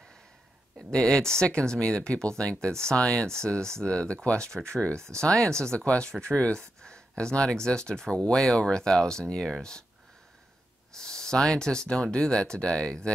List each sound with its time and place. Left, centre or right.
0.9 s speech: centre
11.0 s speech: centre